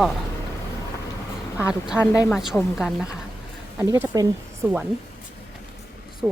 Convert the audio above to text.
พาทุกท่านได้มาชมกันนะคะ อันนี้ก็จะเป็นสวน